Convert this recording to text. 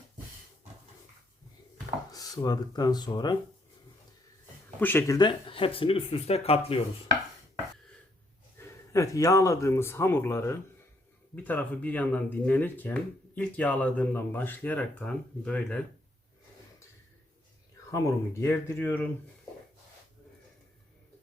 Sıvadıktan sonra bu şekilde hepsini üst üste katlıyoruz. Evet, yağladığımız hamurları bir tarafı bir yandan dinlenirken ilk yağladığımdan başlayaraktan böyle hamurumu gerdiriyorum.